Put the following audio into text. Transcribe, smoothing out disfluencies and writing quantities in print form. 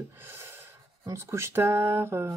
On se couche tard.